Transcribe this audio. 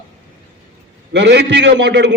వెరైటీగా మాట్లాడుకుంటున్నారు.